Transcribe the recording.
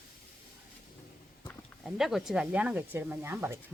എൻ്റെ കൊച്ച് കല്യാണം കഴിച്ച് തരുമ്പോൾ ഞാൻ പറയും.